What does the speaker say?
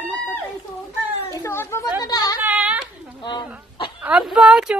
Isuot mo ba ito na? Abaw.